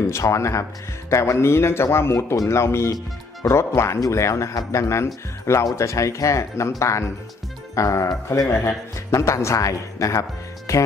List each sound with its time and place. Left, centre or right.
0.0 s speech: left
2.1 s speech: left
8.5 s speech: left